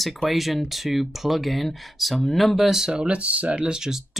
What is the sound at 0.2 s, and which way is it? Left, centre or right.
Speech, centre.